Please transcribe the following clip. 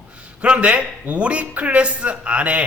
그런데 오리 클래스 안에